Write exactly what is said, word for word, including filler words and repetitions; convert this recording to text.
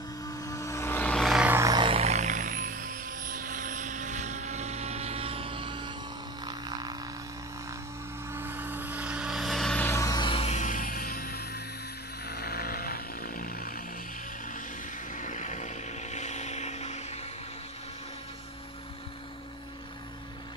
(no speech)